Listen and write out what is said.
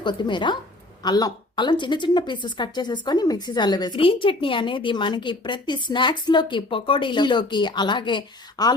కొత్తిమీర, అల్లం చిన్న చిన్న పీసెస్ కట్ చేసేసుకొని మిక్సీ జార్లో వేసి, గ్రీన్ చట్నీ అనేది మనకి ప్రతి స్నాక్స్లోకి, పకోడీలోకి, అలాగే.